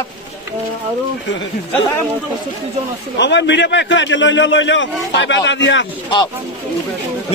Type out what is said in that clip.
Aro 65 jon ase. Obo media bai ekka loi lo, loi lo. Pai ba da diya.